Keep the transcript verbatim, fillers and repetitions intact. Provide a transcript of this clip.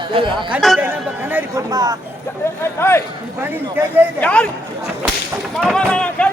கண்ணு தெரியல, இப்ப கண்ணாடி போட்டுங்களா? ஏய், இது பனி தெரியல இது. யாரு மாமா? நான்.